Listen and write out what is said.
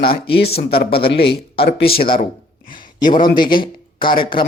ಈ ಸಂದರ್ಭದಲ್ಲಿ ಅರ್ಪಿಸಿದರು. ಇವರೊಂದಿಗೆ ಕಾರ್ಯಕ್ರಮ.